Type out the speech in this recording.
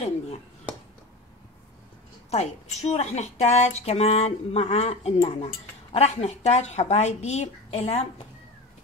منيح. طيب شو رح نحتاج كمان مع النعناع؟ رح نحتاج حبايبي إلى.